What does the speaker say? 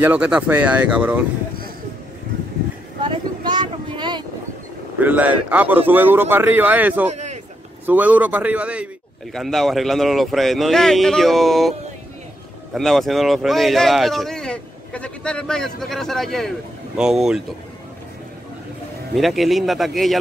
Ya lo que está fea, cabrón. Parece un carro, mi gente. Ah, pero sube duro para arriba eso. Sube duro para arriba, David. El candado arreglándolo los frenillos. Candado haciéndolo los frenillos, la H. Dije que se quite el medio si no quiere hacer la lleve. No bulto. Mira qué linda está aquella.